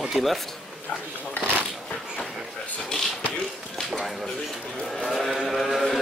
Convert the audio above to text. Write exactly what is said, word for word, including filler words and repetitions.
Twenty left.